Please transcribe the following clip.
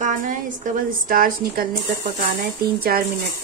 पकाना है इसका, बस स्टार्च निकलने तक पकाना है, 3-4 मिनट।